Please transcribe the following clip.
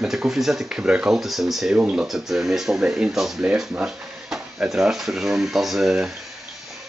Met de koffiezet, ik gebruik altijd Senseo, omdat het meestal bij één tas blijft, maar uiteraard voor zo'n tas.